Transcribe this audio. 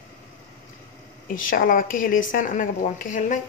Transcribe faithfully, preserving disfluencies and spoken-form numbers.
Insha Allah waa ka heleysaan, annagaba waan ka helnay.